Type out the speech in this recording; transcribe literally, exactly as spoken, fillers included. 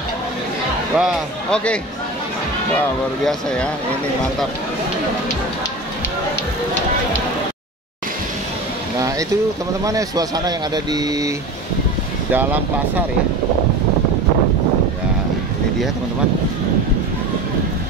Wah, oke. Wah, luar biasa ya. Ini mantap. Nah, itu teman-teman ya suasana yang ada di dalam pasar ya. Ya, ini dia teman-teman.